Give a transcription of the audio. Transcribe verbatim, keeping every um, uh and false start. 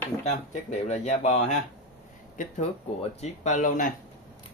Phần trăm chất liệu là da bò ha. Kích thước của chiếc ba lô này.